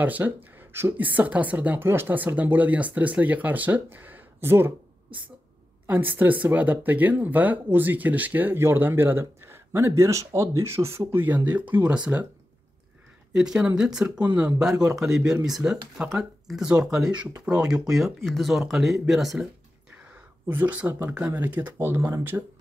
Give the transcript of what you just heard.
Qarshi, shu issiq ta'siridan, quyosh ta'siridan bo'ladigan stresslarga qarshi zo'r antistressовый adaptogen va o'ziga kelishga yordam beradi. Mana berish oddiy, shu suv quygandek quyaverasizlar. Aytganimdek, sirkonni barg orqali bermaysizlar, faqat ildiz orqali, shu tuprog'iga quyib, ildiz orqali berasizlar. Uzr, sal-pal kamera ketib qoldi menimcha.